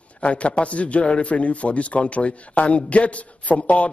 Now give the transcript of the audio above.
and capacity to generate revenue for this country and get from all.